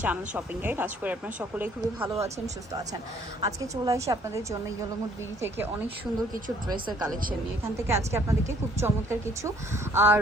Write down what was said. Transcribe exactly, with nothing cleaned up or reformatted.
Channel shopping guide. আশা করি আপনারা সকলেই খুবই ভালো আছেন, সুস্থ আছেন। আজকে চলে আসি আপনাদের জন্য yellow mood BD থেকে অনেক সুন্দর কিছু ড্রেসের কালেকশন নিয়ে। এখান থেকে আজকে আপনাদেরকে খুব চমৎকার কিছু আর।